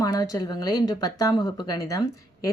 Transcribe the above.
மாணவ செல்வங்களே, இன்று 10ஆம் வகுப்பு கணிதம்.